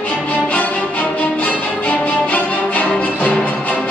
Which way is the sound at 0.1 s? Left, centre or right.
Left.